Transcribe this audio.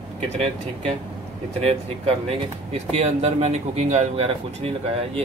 कितने थिक हैं, इतने थिक कर लेंगे। इसके अंदर मैंने कुकिंग ऑयल वगैरह कुछ नहीं लगाया, ये।